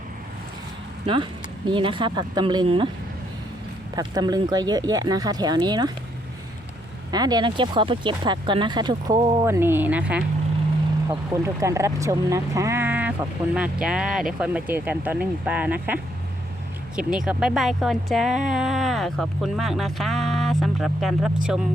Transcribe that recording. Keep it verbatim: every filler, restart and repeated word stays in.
เนาะนี่นะคะ ผักตำลึงเนาะ ผักตำลึงก็เยอะแยะนะคะ แถวนี้เนาะ อ่ะเดี๋ยวน้องเก็บขอไปเก็บผักก่อนนะคะ ทุกคนนี่นะคะ ขอบคุณทุกการรับชมนะคะ ขอบคุณมากจ้า เดี๋ยวค่อยมาเจอกันตอนนึ่งปลานะคะ คลิปนี้ก็ bye bye ก่อนจ้า ขอบคุณมากนะคะสำหรับการรับชม